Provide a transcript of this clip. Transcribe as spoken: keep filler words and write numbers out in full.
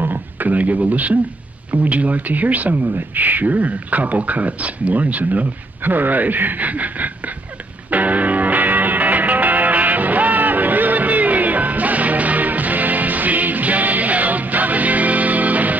Can I give a listen? Would you like to hear some of it? Sure. Couple cuts. One's enough. All right. You and me. C K L W.